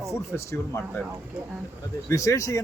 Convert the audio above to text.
Food festival ಮಾಡ್ತಾ ಇದ್ದೀವಿ. ವಿಶೇಷ.